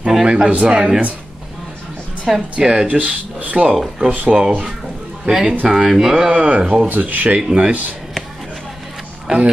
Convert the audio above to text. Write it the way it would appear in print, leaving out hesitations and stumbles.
Homemade lasagna. Attempt. Yeah, just slow. Go slow. Take your time. Oh, it holds its shape nice. Okay.